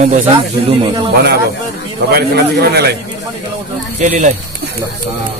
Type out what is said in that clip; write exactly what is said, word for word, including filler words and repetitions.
बस्ने जुलुमहरू। भन अब तपाईँले खेलाउँछ कि खेलाउनेलाई? चेलीलाई। ल।